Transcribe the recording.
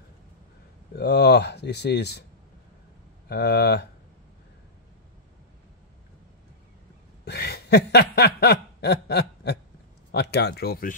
Oh, this is... I can't draw for